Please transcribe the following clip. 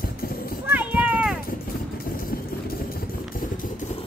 Fire!